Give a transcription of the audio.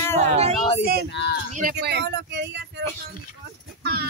No dice nada. Mire, pues. Todo lo que diga se lo usa en mi contra.